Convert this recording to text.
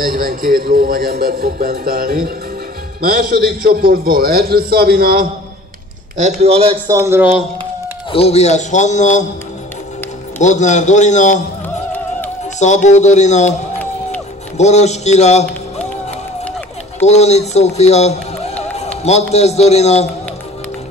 42 ló meg ember fog bent állni. Második csoportból Etlű Szabina, Etlű Alexandra, Tóbiás Hanna, Bodnár Dorina, Szabó Dorina, Boros Kira, Kolonic Szófia, Mattesz Dorina,